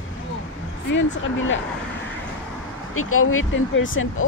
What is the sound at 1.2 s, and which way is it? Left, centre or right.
Speech, left.